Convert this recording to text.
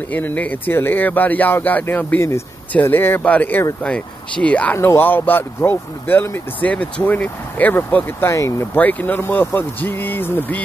The internet and tell everybody y'all goddamn business. Tell everybody everything. Shit, I know all about the growth and development, the 720, every fucking thing. The breaking of the motherfucking GDs and the